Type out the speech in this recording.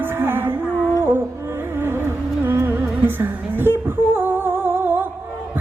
ลูก แม่สาย ที่ผูก